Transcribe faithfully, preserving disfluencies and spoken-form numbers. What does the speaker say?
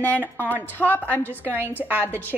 And then on top, I'm just going to add the chicken.